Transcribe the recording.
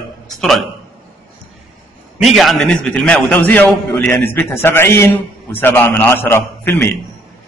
استراليا. نيجي عند نسبة الماء وتوزيعه، بيقول لي نسبتها 70.7%.